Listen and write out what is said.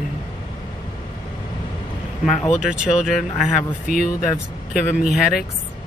My older children, I have a few that's given me headaches.